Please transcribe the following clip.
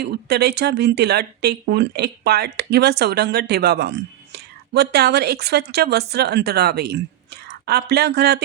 उत्तरेच्या भिंतीला टेकून एक पाट किंवा चौरंग ठेवावा व त्यावर एक स्वच्छ वस्त्र अंथरावे. आपल्या घरातील.